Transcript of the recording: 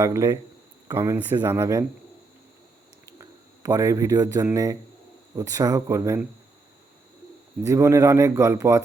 লাগলে কমেন্টসে জানাবেন, পরের ভিডিওর জন্যে উৎসাহ করবেন। জীবনের অনেক গল্প আছে।